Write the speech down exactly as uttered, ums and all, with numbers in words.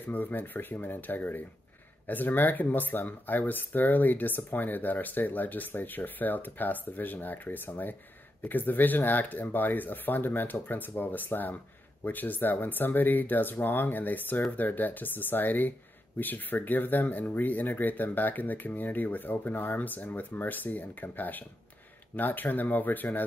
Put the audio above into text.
Movement for Human Integrity. As an American Muslim, I was thoroughly disappointed that our state legislature failed to pass the Vision Act recently, because the Vision Act embodies a fundamental principle of Islam, which is that when somebody does wrong and they serve their debt to society, we should forgive them and reintegrate them back in the community with open arms and with mercy and compassion, not turn them over to another.